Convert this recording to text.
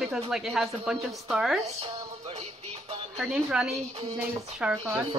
Because like it has a bunch of stars. Her name's Rani, his name is Shah Rukh Khan.